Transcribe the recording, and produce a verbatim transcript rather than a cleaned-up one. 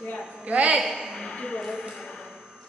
Yeah. Good. People away from everybody.